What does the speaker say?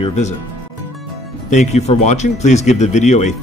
Your visit. Thank you for watching. Please give the video a